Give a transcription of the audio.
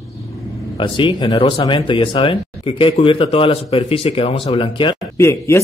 Así, generosamente, ya saben, que quede cubierta toda la superficie que vamos a blanquear. Bien, y